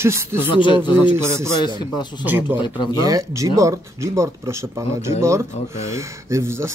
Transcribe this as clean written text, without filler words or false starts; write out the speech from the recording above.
Czysty, To znaczy klawiatura jest chyba Asusowa tutaj, prawda? Nie, Gboard, Gboard, proszę pana, Gboard. W